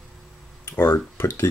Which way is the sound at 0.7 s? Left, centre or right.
Left.